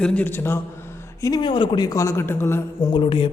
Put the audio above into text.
தெரிஞ்சிருச்சுன்னா இனிமேல் வரக்கூடிய காலகட்டங்களில் உங்களுடைய.